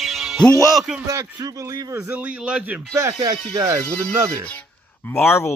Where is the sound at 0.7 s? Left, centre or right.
Centre.